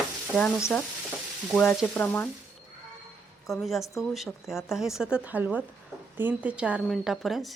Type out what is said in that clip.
त्यानुसार गुळाचे प्रमाण कमी जास्त होऊ शकते. आता हे सतत हलवत 3 ते 4 मिनटापर्यंत.